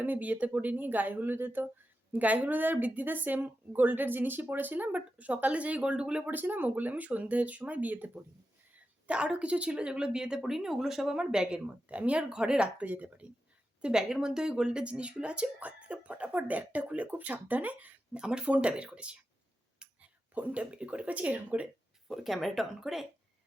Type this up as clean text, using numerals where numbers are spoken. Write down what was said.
আমি বিয়েতে পরিনি, গায়ে হলুদে তো, গায়ে হলুদে আর বৃদ্ধিতে সেম গোল্ডের জিনিসই পরেছিলাম, বাট সকালে যেই গোল্ডগুলো পরেছিলাম ওগুলো আমি সন্ধ্যের সময় বিয়েতে পরিনি। তা আরও কিছু ছিল যেগুলো বিয়েতে পরিনি, ওগুলো সব আমার ব্যাগের মধ্যে, আমি আর ঘরে রাখতে যেতে পারিনি। তো ব্যাগের মধ্যে ওই গোল্ডের জিনিসগুলো আছে, ওখান থেকে ফটাফট ব্যাগটা খুলে খুব সাবধানে আমার ফোনটা বের করেছি। ফোনটা বের করে করেছি এরকম করে ক্যামেরাটা অন করে।